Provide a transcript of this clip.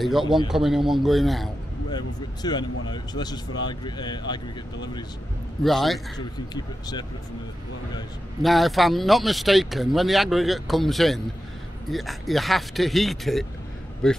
You got one coming in, one going out. We've got two in and one out, so this is for aggregate deliveries. Right. So we can keep it separate from the little guys. Now, if I'm not mistaken, when the aggregate comes in, you have to heat it.